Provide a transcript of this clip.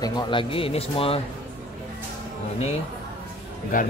Tengok lagi ini semua. Nah, ini.